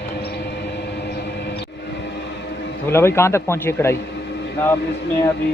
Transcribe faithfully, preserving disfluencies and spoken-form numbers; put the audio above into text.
तो भाई कहाँ तक पहुँची है कढ़ाई? जनाब इसमें अभी।